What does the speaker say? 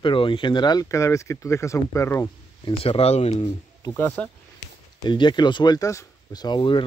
Pero en general, cada vez que tú dejas a un perro encerrado en tu casa, el día que lo sueltas, pues se va a volver.